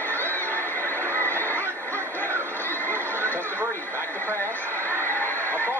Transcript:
Testaverde back to pass. Across.